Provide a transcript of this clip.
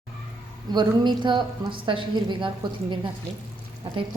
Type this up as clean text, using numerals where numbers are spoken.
वरून मी इथं मस्त अशी हिरवीगार कोथिंबीर घातली. आता हे.